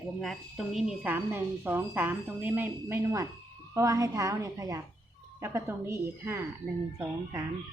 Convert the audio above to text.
วงรัดตรงนี้มี3 1 2 3ตรงนี้ไม่นวด เพราะว่าให้เท้าเนี่ยขยับ แล้วก็ตรงนี้อีก5 1 2 3